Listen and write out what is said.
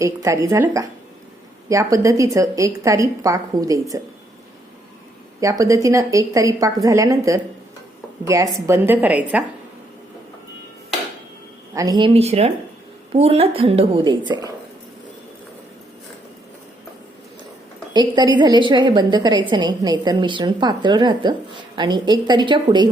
एक तारी झालं का? या पद्धतीचं एक तारी पाक होऊ द्यायचं. या पद्धतीनं एक तारी पाक झाल्यानंतर गॅस बंद करायचा आणि हे मिश्रण पूर्ण थंड होऊ द्यायचं आहे. एक तारी झाल्याशिवाय हे बंद करायचं नाही, नाहीतर मिश्रण पातळ राहतं आणि एक तारीच्या पुढे.